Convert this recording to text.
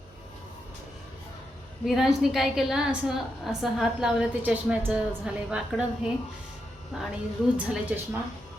विरांशनी काय केलं, असं असं हात लावलं, ते चष्म्याचं झालं वाकडं हे आणि लूज झालं चष्मा.